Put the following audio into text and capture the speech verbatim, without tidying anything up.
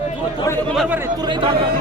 बरोबर आहे, तू.